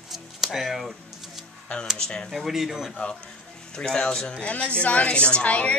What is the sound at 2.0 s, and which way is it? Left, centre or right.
Speech, centre.